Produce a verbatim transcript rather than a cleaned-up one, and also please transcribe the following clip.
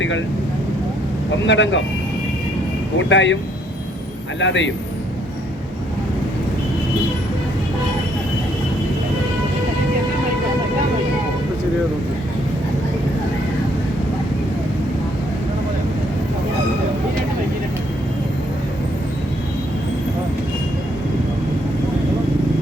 ഒന്നടങ്കം കൂട്ടായും അല്ലാതെയും. ശരിയാ.